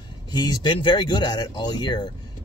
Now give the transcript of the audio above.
He's been very good at it all year.